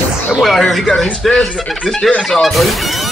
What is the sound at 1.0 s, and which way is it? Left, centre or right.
Speech, centre.